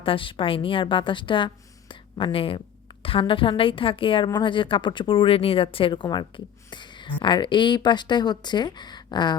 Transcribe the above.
বাতাস পাইনি। আর বাতাসটা মানে ঠান্ডা ঠান্ডাই থাকে, আর মনে হয় যে কাপড় চোপড় উড়ে নিয়ে যাচ্ছে এরকম আর কি। আর এই পাশটায় হচ্ছে।